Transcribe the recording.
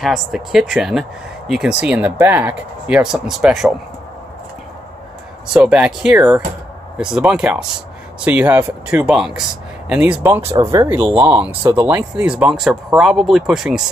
Past the kitchen, you can see in the back, you have something special. So back here, this is a bunkhouse. So you have two bunks, and these bunks are very long. So the length of these bunks are probably pushing